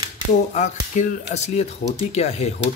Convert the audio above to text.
तो आखिर असलियत होती क्या है?